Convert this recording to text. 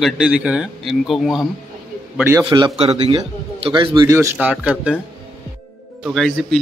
गड्ढे दिख रहे हैं, इनको हम बढ़िया फिलअप कर देंगे। तो guys video start करते हैं। तो गाइस ये।